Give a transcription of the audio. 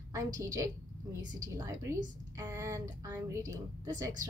I'm TJ from UCT Libraries, and I'm reading this extract.